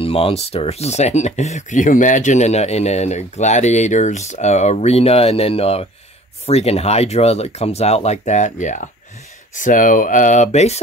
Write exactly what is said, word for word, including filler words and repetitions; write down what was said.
Monsters. And could you imagine in a, in a, in a gladiator's uh, arena, and then a freaking Hydra that comes out like that? Yeah. So uh, basically,